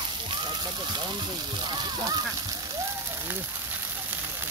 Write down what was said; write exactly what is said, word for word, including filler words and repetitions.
একবার তো গরম થઈ ગયું.